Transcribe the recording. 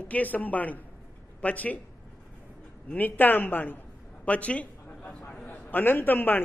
મુકેશ અંબાણી, પછી નીતા અંબાણી, પછી અનંત અંબાણી.